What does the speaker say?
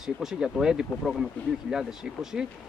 2020, για το έντυπο πρόγραμμα του 2020.